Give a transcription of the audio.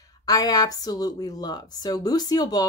I absolutely love. So Lucille Ball.